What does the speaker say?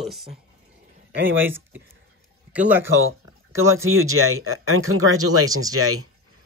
Anyways, good luck, Cole. Good luck to you, Jay. And congratulations, Jay.